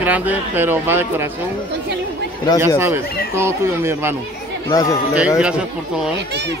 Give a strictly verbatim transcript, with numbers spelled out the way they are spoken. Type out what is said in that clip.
Grande, pero va de corazón. Gracias. Ya sabes, todo tuyo, mi hermano. Gracias, le agradezco. Okay, Gracias por todo, ¿eh?